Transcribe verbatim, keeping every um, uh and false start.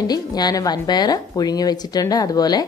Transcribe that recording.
വേണ്ടി ഞാൻ വൻപയർ പുഴുങ്ങി വെച്ചിട്ടുണ്ട്. അതുപോലെ.